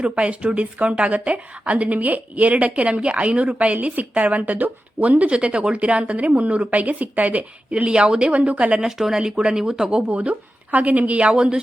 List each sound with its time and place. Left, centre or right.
0.0 s speech: right
7.7 s speech: right
8.9 s speech: centre
10.1 s speech: right